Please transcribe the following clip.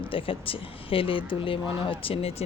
দেখাচ্ছে, হেলে দুলে মনে হচ্ছে নেচে।